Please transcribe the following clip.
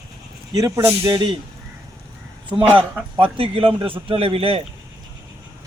இருப்பிடம் தேடி சுமார் 10 கிலோமீட்டர் சுற்றளவிலே.